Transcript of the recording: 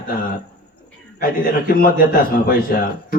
काय ती त्याला किंमत देतास मग पैशा.